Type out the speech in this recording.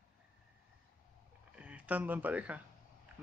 Estando en pareja.